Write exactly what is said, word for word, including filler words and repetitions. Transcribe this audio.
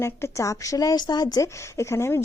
একটা চাপ সেলাইয়ের সাহায্যে এখানে আমি।